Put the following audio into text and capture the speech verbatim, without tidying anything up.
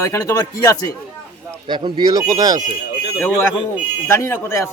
এখানে তোমার কি আছে? এখন বিএলও কোথায় আছে? ও এখনো জানি না কোথায় আছে।